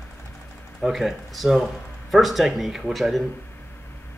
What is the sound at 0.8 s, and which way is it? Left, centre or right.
Speech, centre.